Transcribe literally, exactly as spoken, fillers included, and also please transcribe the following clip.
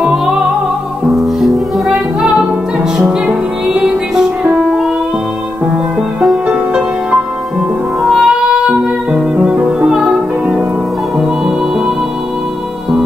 נאָר אַן אַלטיטשקע ייִדישע מאַמע. מאַמע, מאַמע.